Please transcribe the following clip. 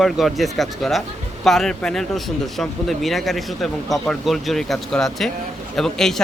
Gorgeous কাজ করা। পাড়ের প্যানেলটাও সুন্দর, সম্পূর্ণ মিনাকারি সুতো এবং কপার গোল্ড জরির কাজ করা আছে। এবং এই